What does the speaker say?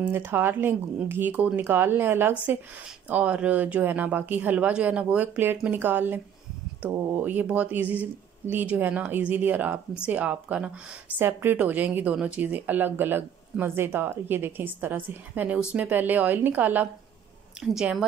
निथार लें, घी को निकाल लें अलग से, और जो है ना बाकी हलवा जो है ना वो एक प्लेट में निकाल लें। तो ये बहुत ईजीली जो है ना, ईजीली आराम से आपका ना सेपरेट हो जाएंगी दोनों चीज़ें अलग अलग, मज़ेदार। ये देखें इस तरह से मैंने उसमें पहले ऑयल निकाला, जैम।